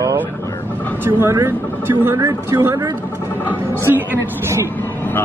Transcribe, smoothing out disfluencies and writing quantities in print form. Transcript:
200, 200, 200. See, and it's cheap.